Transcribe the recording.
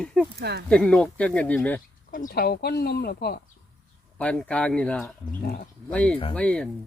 ค่ะ จังนกจังกันนี่แหม คนเฒ่าคนหนุ่มเหรอพ่อ ปานกลางนี่ล่ะ ไว้อัน